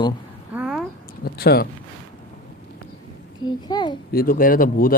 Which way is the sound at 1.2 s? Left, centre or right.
Left.